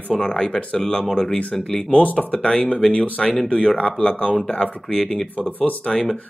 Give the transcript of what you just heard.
iPhone or iPad cellular model recently, most of the time when you sign into your Apple account after creating it for the first time,